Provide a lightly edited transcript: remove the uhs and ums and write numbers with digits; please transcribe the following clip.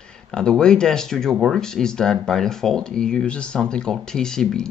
Now the way Daz Studio works is that by default it uses something called TCB.